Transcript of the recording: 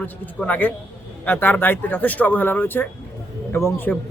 বলেছি কিছুক্ষণ আগে, তার দায়িত্বে যথেষ্ট অবহেলা রয়েছে এবং সে।